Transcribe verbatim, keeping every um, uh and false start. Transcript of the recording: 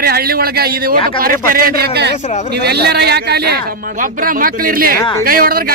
ಹಳ್ಳಿ ಒಳಗ ಇದು ಓಟು ಫಾರೆಸ್ಟ್ ಯಾಕಂದ್ರೆ bus stand area ಯಾಕ? ಸರ್, ಅದ್ರ ನೀವೆಲ್ಲರ ಯಾಕಾಲಿ ಒಬ್ರ ಮಕ್ಳಿರ್ಲಿ ಕೈ ಹೊಡೆದ್ರ.